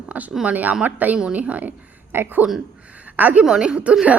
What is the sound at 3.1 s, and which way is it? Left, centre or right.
Speech, right.